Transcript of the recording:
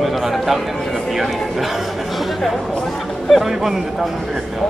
몸에서 나는 땀 냄새가 미안해진다. 하루 입었는데 땀 냄새가 이렇게 나.